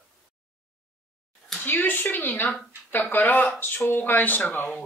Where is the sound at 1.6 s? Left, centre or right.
Left.